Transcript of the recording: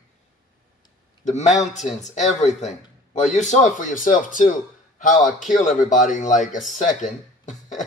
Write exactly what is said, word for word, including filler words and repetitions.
The mountains, everything. Well, you saw it for yourself too, how I kill everybody in like a second.